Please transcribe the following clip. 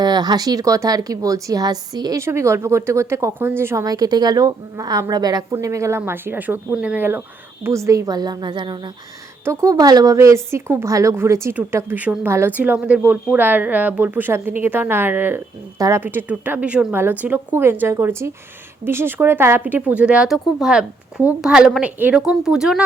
হাসির কথা আর কি বলছি, হাসছি, এইসবই গল্প করতে করতে কখন যে সময় কেটে গেল, আমরা ব্যারাকপুর নেমে গেলাম, মাসিরা সোদপুর নেমে গেল, বুঝতেই পারলাম না, জানো না। তো খুব ভালোভাবে এসেছি, খুব ভালো ঘুরেছি, ট্যুরটা ভীষণ ভালো ছিল আমাদের বোলপুর আর বোলপুর শান্তিনিকেতন আর তারাপীঠের ট্যুরটা ভীষণ ভালো ছিল, খুব এনজয় করেছি। বিশেষ করে তারাপীঠে পুজো দেওয়া তো খুব খুব ভালো, মানে এরকম পুজো না।